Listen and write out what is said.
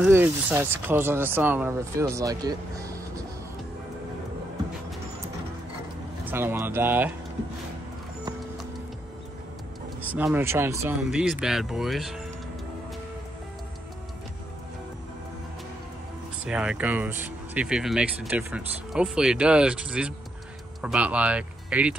Hood decides to close on its own whenever it feels like it. I don't want to die. So now I'm going to try installing these bad boys. See how it goes. See if it even makes a difference. Hopefully it does, because these were about like 80.